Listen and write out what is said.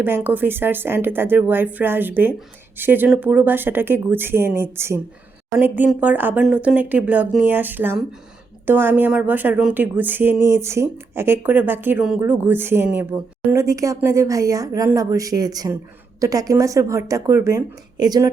Bank officers and তাদের ওয়াইফরা আসবে, সেজন্য পুরো বাসাটাকে গুছিয়ে নিচ্ছি। অনেক দিন পর আবার নতুন একটি ব্লগ নিয়ে আসলাম। তো আমি আমার বসার রুমটি গুছিয়ে নিয়েছি, এক এক করে বাকি রুমগুলো গুছিয়ে নেব। অন্যদিকে আপনাদের ভাইয়া রান্না বসিয়েছেন, তো টাকি মাছের ভর্তা করবে, এজন্য।